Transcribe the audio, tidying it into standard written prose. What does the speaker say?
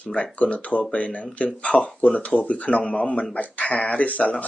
សម្រាប់គុណធម៌ពេលហ្នឹង จึងផុសគុណធម៌ពីក្នុងមក មិនបាច់ថាទេសីល។